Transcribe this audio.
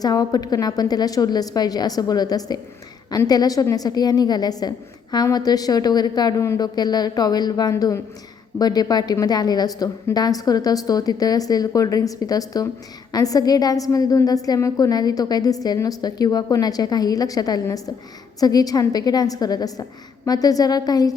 जावा पटकन, आपण त्याला शोधलंच पाहिजे असं बोलत असते आणि त्याला शोधण्यासाठी या निघाल्या असतात. हा मात्र शर्ट वगैरे काढून डोक्याला टॉवेल बांधून बड्डे पार्टीमध्ये आलेला असतो, डान्स करत असतो, तिथं असलेले कोल्ड्रिंक्स पित असतो आणि सगळे डान्समध्ये धुंद असल्यामुळे कोणालाही तो काही दिसलेला नसतो किंवा कोणाच्या काही लक्षात आलेलं नसतं. सगळी छानपैकी डान्स करत असतात. मात्र जरा काही.